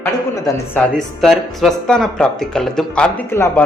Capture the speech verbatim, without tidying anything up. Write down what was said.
అనుకున్న దాన్ని సాధిస్తారు. స్వస్థాన ప్రాప్తి కలదు. ఆర్థిక లాభాలు.